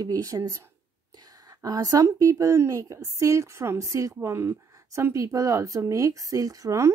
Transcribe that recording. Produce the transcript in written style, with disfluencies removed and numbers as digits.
Some people make silk from silkworm. Some people also make silk from